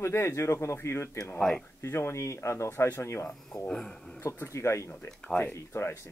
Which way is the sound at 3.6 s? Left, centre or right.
Centre.